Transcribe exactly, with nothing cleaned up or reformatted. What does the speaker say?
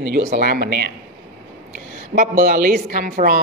នាយកសាលាម្នាក់។ Bubble Alice come from.